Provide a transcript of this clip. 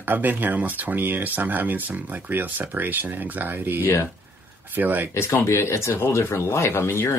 I've been here almost 20 years, so I'm having some like real separation anxiety. Yeah. I feel like it's going to be, it's a whole different life. I mean, you're